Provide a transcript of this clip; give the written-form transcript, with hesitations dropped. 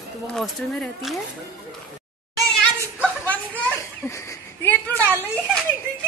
तो वो हॉस्टल में रहती है। यार इसको बंद कर, ये तो डाल रही है।